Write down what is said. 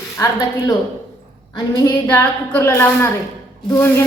अर्धा किलो. आणि मी ही डाळ कुकरला लावणार आहे, धुवून घेणार.